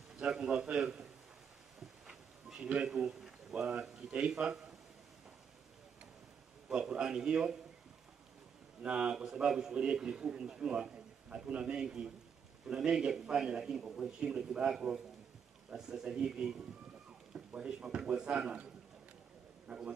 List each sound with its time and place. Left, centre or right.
0.1 s a man's voice: centre
1.8 s a sound: centre
2.7 s a man's voice: centre
6.7 s a man's voice: centre
8.8 s a man's voice: centre
17.6 s a man's voice: centre
19.7 s a man's voice: centre